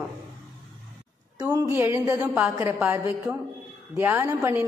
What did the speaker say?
தூங்கி எழுந்ததும் பார்க்குற பார்வைக்கும் தியானம் பண்ணி.